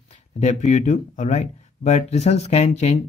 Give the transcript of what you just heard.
DevPreview 2. All right, but results can change.